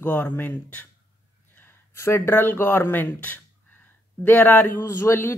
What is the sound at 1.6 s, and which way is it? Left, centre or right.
Speech, left.